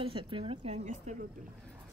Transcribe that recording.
Primero que vean este rótulo.